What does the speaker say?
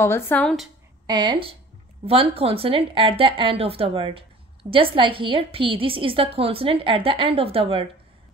Vowel sound and one consonant at the end of the word. Just like here, P, this is the consonant at the end of the word.